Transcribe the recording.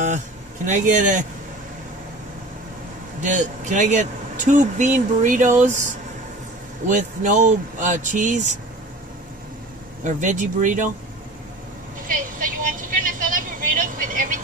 Can I get 2 bean burritos with no cheese? Or veggie burrito? Okay, so you want two carne asada burritos with everything?